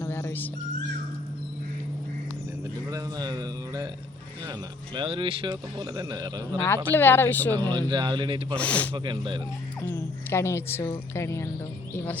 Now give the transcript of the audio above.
വേറെ വിഷയം? പിന്നെ എന്തെങ്കിലും ഇവിടെ നാട്ടിലെ ഒരു വിഷുവൊക്കെ പോലെ തന്നെ. വേറെ നാട്ടില് വേറെ വിഷുവൊന്നും. നമ്മള് രാവിലെ എണീറ്റ് പടക്കമൊക്കെ ഉണ്ടായിരുന്നു. കണി വെച്ചു, കണി കണ്ടു. ഈ വർഷം.